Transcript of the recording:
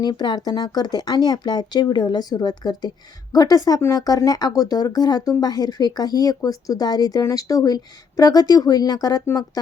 प्रार्थना करते आणि आपल्या आजच्या व्हिडिओला सुरुवात करते. घटस्थापना करण्या अगोदर घरातून बाहेर फेका ही एक वस्तू, दारिद्र्य नष्ट होईल, प्रगती होईल, नकारात्मकता.